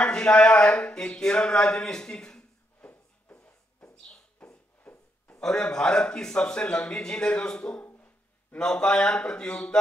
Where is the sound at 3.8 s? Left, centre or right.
Centre.